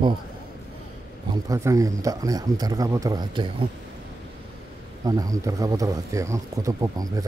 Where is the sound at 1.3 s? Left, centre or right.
Centre.